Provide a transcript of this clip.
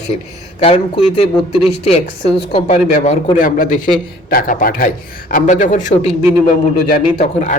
কারণ কুয়েতে 32টি exchange company ব্যবহার করে আমরা দেশে টাকা পাঠাই। আমরা যখন সঠিক বিনিময় মূল্য জানি তখন।